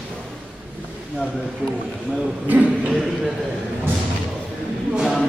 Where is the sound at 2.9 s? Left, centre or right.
Centre.